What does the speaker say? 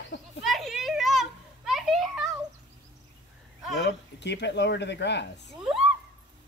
My hero! My hero! Little, keep it lower to the grass. Whoop.